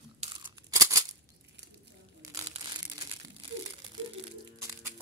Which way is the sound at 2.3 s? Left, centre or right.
Centre.